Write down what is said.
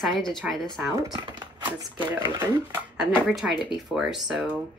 Excited to try this out. Let's get it open. I've never tried it before, so.